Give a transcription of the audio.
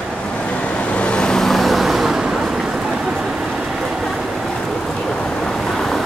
(no speech)